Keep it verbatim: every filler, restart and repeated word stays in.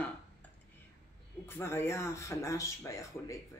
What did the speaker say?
הוא כבר היה חלש והיה חולה.